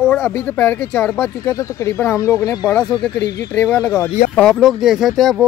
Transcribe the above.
और अभी दोपहर के 4 बज चुके हैं, तो तकरीबन हम लोग ने 1200 के करीब जी ट्रे वगैरह लगा दिया। आप लोग देख सकते हैं वो।